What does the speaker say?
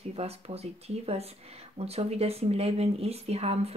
Wie was Positives. Und so wie das im Leben ist, wir haben